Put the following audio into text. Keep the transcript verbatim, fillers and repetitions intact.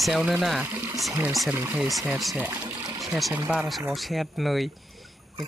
सेरसेयावनो ना सेरसे मोनखायो, सेरसे सेरसेनि बारासोबाव सेरनै।